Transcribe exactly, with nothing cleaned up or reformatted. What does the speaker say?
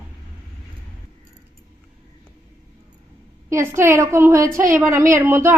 পেস্টটা এরকম হয়েছে। এবার আমি এর মধ্যে